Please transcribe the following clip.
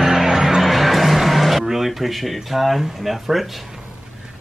Really appreciate your time and effort.